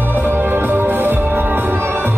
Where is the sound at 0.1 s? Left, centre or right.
Right.